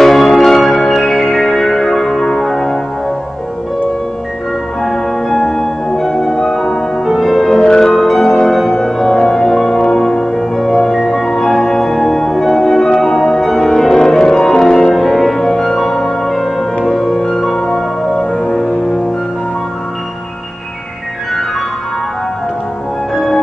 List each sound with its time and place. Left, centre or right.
0.0 s change ringing: centre
0.7 s music: centre
4.8 s music: centre
7.1 s music: centre
7.6 s music: centre
7.9 s music: centre
14.3 s music: left
15.0 s music: centre
15.5 s music: left
15.8 s music: centre
17.2 s music: left
18.1 s music: left